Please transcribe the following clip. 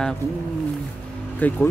Cũng cây cối.